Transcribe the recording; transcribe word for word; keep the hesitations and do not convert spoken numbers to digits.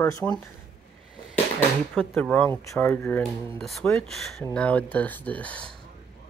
First one, and he put the wrong charger in the switch, and now it does this.